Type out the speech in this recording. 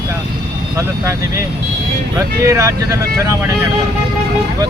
ಸಲ್ಲಿಸ್ತಾ ಇದ್ದೀವಿ. ಪ್ರತಿ ರಾಜ್ಯದಲ್ಲೂ ಚುನಾವಣೆ ನಡೆದ ಇವತ್ತು.